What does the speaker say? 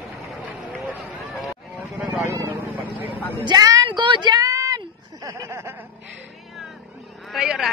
Jan, go Jan! Rayo ra.